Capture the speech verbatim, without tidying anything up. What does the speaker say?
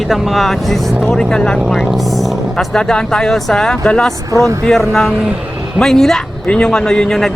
Mga historical landmarks. Tapos dadaan tayo sa the last frontier ng Maynila. Yun yung ano, yun yung nag